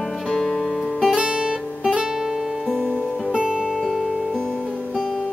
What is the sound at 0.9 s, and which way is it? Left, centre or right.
Music, centre.